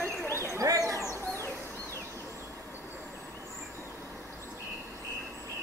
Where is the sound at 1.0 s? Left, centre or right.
Left.